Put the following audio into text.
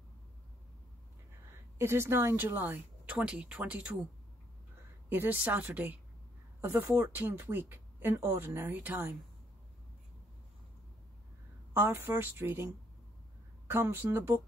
It is 9 July 2022. It is Saturday of the 14th week in Ordinary Time. Our first reading comes from the book